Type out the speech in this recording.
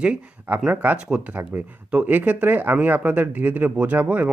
আপনার কাজ করতে থাকবে। তো এক্ষেত্রে আমি আপনাদের ধীরে ধীরে বোঝাবো এবং